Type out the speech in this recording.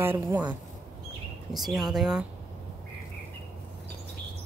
Of one. You see how they are?